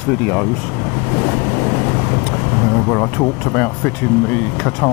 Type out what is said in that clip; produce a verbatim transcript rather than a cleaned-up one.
Videos uh, where I talked about fitting the Katana.